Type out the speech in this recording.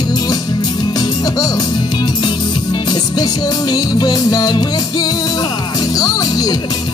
Oh. Especially when I'm with you, with all of you.